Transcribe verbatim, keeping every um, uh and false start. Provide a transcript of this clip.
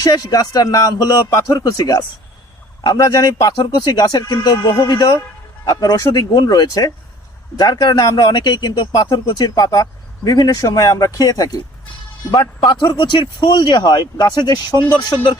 বিশেষ গাছটার নাম হলো পাথরকুচি গাছ। আমরা জানি পাথরকুচি গাছের কিন্তু বহুবিধ আপনার ওষুধি গুণ রয়েছে, যার কারণে আমরা অনেকেই কিন্তু পাথরকুচির পাতা বিভিন্ন সময় আমরা খেয়ে থাকি। বাট পাথরকুচির ফুল যে হয়, গাছে যে সুন্দর সুন্দর।